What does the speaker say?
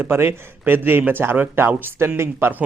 পারে। পেদ্রি এই ম্যাচে আরও একটা আউটস্ট্যান্ডিং পারফরমেন্স।